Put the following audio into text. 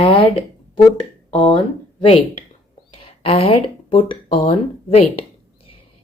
Add, put on weight. Add, put on weight.